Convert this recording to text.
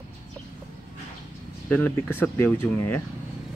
Dan lebih keset dia ujungnya ya.